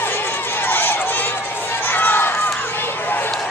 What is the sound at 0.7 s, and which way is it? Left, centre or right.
Run, left.